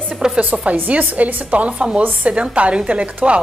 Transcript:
Esse professor faz isso, ele se torna o famoso sedentário intelectual.